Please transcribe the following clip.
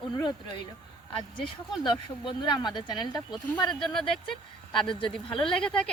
অনুরোধ রইল। আর যে সকল দর্শক বন্ধুরা আমাদের চ্যানেলটা প্রথমবারের জন্য দেখছেন, তাদের যদি ভালো লেগে থাকে।